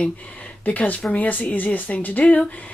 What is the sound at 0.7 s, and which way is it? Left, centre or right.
Speech, left.